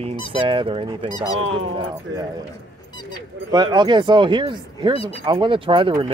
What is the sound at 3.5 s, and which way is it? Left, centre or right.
Speech, centre.